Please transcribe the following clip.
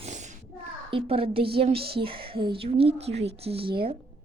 І передаємо всіх юнітів, які є.